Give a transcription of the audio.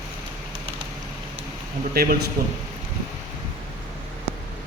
1 table spoon.